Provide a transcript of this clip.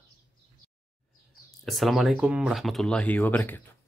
السلام عليكم ورحمة الله وبركاته.